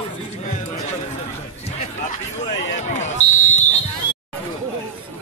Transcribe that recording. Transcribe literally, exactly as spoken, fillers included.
A bilo je jebi ga.